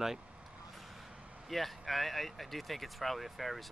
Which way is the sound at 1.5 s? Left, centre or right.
Centre.